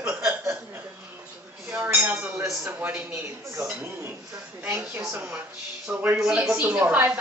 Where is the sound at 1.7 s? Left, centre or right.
Right.